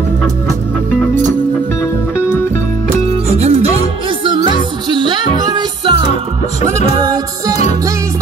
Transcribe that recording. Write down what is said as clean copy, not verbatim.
And there is a message in every song. When the birds sing, please.